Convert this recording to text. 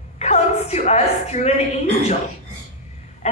Comes to us through an angel.